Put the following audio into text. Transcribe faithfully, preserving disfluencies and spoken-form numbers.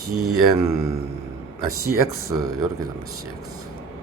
CN, 아, CX 이렇게 된다. CX.